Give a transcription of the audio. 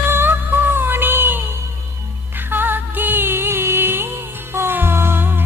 শুনি থাকিব।